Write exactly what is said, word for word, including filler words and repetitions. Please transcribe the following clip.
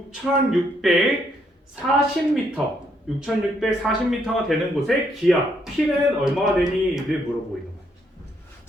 육천육백사십 미터, 육천육백사십 미터가 되는 곳의 기압 P는 얼마가 되니를 물어보고 있는 거예요.